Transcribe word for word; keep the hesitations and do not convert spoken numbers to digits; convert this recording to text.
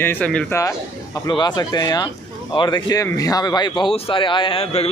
यहीं से मिलता है, आप लोग आ सकते हैं यहाँ। और देखिए यहाँ पे भाई बहुत सारे आए हैं।